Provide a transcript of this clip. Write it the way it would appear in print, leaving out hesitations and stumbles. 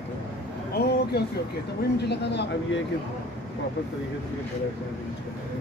Okay okay okay, तो वही मुझे लगा था। अब ये है कि प्रॉपर तरीके से ये बड़ा।